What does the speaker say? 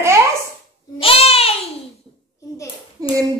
Is? A. Hindi. Hindi.